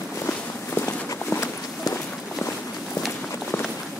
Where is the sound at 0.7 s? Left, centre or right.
Left.